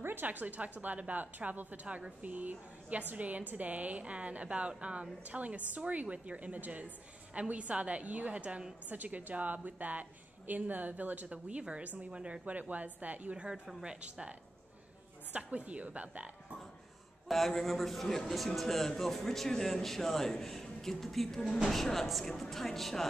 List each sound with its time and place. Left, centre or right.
0.0 s a woman's voice: right
11.2 s a woman's voice: centre
15.3 s a woman's voice: right
17.3 s a man's voice: centre